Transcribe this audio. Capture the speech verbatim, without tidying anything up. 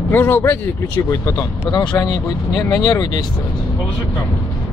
Нужно убрать эти ключи будет потом, потому что они будут на нервы действовать. Положи камеру.